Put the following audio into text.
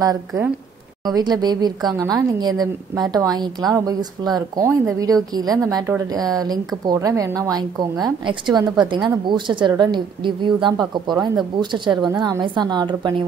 நல்லா இருக்குது. உங்கள் வீட்டில் பேபி இருக்காங்கன்னா நீங்கள் இந்த மேட்டை வாங்கிக்கலாம், ரொம்ப யூஸ்ஃபுல்லாக இருக்கும். இந்த வீடியோ கீழே இந்த மேட்டோட லிங்க் போடுறேன், வேணும்னா வாங்கிக்கோங்க. நெக்ஸ்ட் வந்து பார்த்தீங்கன்னா அந்த பூஸ்டர் சேரோட ரிவ்யூ தான் பார்க்க போகிறோம். இந்த பூஸ்டர் சேர் வந்து நான் அமேசான் ஆர்டர் பண்ணி